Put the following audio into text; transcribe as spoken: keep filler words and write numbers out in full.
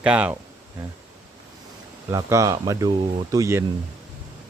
เก้านะ เราก็มาดูตู้เย็น